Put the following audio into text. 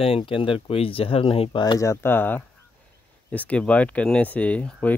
इनके अंदर कोई जहर नहीं पाया जाता। इसके बाइट करने से कोई।